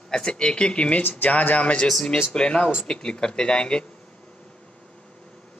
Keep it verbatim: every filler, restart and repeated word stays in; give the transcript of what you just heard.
ऐसे एक एक इमेज जहाँ जहाँ हमें जिस इमेज को लेना उस पर क्लिक करते जाएंगे।